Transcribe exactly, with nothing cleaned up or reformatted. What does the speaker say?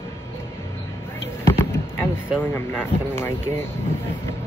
I have a feeling I'm not gonna like it.